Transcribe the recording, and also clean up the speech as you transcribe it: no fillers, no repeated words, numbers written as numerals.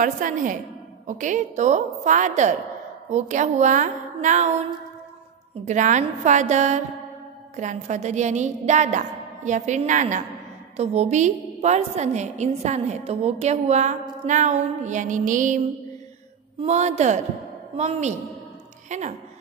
Person है, okay, तो father वो क्या हुआ? Noun. Grandfather, grandfather यानी दादा या फिर नाना, तो वो भी पर्सन है, इंसान है, तो वो क्या हुआ? नाउन यानी name. Mother, mummy, है ना।